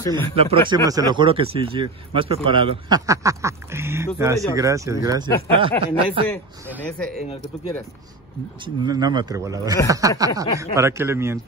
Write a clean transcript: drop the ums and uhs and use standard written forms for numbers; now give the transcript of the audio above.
La próxima, se lo juro que sí, más preparado. Sí, gracias, gracias. En el que tú quieras. Sí, no, no me atrevo, la verdad. ¿Para qué le miento?